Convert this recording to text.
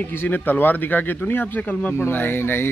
किसी ने तलवार दिखा के तो नहीं आपसे कलमा पढ़वाया? नहीं नहीं।